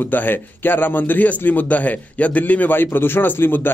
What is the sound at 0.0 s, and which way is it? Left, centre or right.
A man's voice, left.